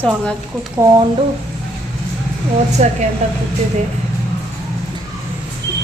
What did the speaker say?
So ಹಂಗಾಗಿ ಕೂತ್ಕೊಂಡು ಓದ್ಸೋಕ್ಕೆ ಅಂತ ಕೂತಿದ್ದೆ.